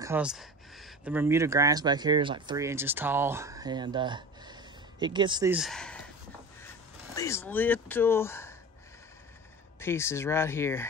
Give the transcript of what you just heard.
Because the Bermuda grass back here is like 3 inches tall, and it gets these little pieces right here.